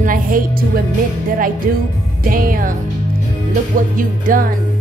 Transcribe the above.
And I hate to admit that I do. Damn, look what you've done.